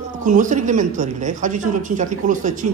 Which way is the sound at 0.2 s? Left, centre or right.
Right.